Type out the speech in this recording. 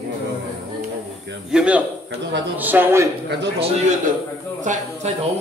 有没有？三位自愿的。菜头。